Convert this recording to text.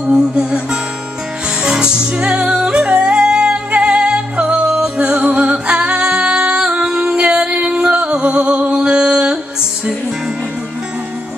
Older. Children get older, well, I'm getting older too.